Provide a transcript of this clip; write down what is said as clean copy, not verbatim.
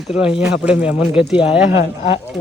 મિત્રો, અહીંયા આપણે મહેમાન ગતિ આયા હા. આ.